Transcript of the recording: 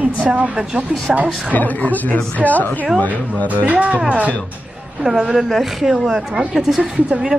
Hetzelfde met Joppie saus. Gewoon goed in stijl, geel. Voor mij, hoor, maar toch nog geel. Nou, we hebben een geel drankje. Het is het vitamine.